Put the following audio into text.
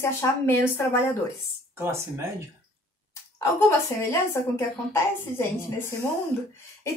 Achar menos trabalhadores. Classe média? Alguma semelhança com o que acontece, gente, nesse mundo?